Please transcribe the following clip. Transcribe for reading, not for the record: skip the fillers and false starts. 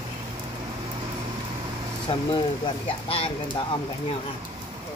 Samơ̆ guan ia tang kơ ta ŏm kơ ñu ah.